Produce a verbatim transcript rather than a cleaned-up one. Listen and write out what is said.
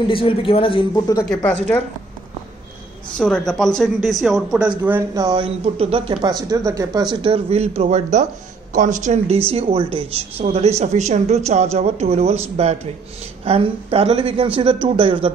D C will be given as input to the capacitor. So right, the pulsating D C output has given uh, input to the capacitor. The capacitor will provide the constant D C voltage, so that is sufficient to charge our twelve volts battery. And parallelly we can see the two diodes. The